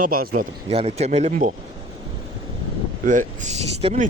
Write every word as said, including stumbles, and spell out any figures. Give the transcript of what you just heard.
Bazladım. Yani temelim bu. Ve sistemin.